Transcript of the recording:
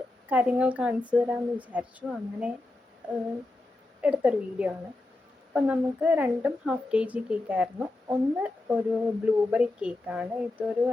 കാര്യങ്ങൾ കാണിച്ചു തരാമെന്ന് വിചാരിച്ചു. അങ്ങനെ എടുത്തൊരു വീഡിയോ ആണ്. അപ്പം നമുക്ക് രണ്ടും ഹാഫ് kg കേക്കായിരുന്നു. ഒന്ന് ഒരു ബ്ലൂബെറി കേക്കാണ്. ഇതൊരു